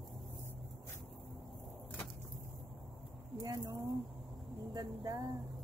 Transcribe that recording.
Yan oh. Ang ganda.